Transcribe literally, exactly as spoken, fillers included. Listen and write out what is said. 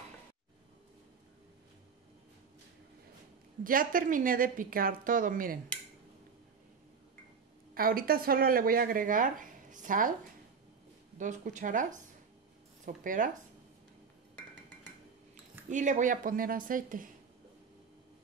Ya terminé de picar todo, miren. Ahorita solo le voy a agregar sal, dos cucharas soperas, y le voy a poner aceite.